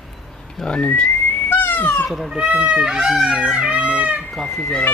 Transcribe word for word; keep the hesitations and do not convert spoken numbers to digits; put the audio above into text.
क्या इसी तरह डिफरेंट केजेस में मोर हैं। मोर की काफ़ी ज़्यादा।